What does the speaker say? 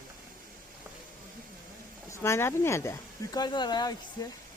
İsmail abi nerede? Yukarıdalar ayağı ikisi.